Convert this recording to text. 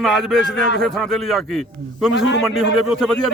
اناج ویچدے آ کسے تھاں تے لجا کے، کوئی مشہور منڈی ہوندی آ وی اوتھے ودھیا۔